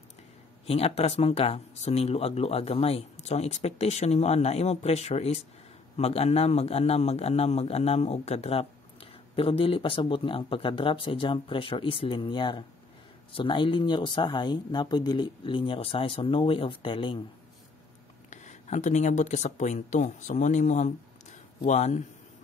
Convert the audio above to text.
Hing atras man ka, so ning luag-luag gamay. So ang expectation nimo ana, imo pressure is mag-anam, mag-anam, mag-anam, mag-anam og ka-drop. Pero dili pasabot nga ang pagka-drop sa iyang pressure is linear. So naay linear usahay, napoy dili linear usahay. So no way of telling. Hanto ning abot ka sa point 2. So mo nimo 1.